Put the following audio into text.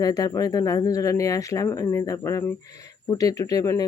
তারপরে তো নাজনী ডাঁটা নিয়ে আসলাম, এনে তারপর আমি কুটে টুটে মানে।